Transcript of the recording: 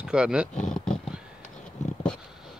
Cutting it.